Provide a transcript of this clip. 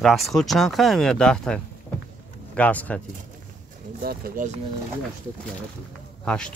Расход чанд қаем я 10 та газ хати? 10 та газ меназим 80 километр.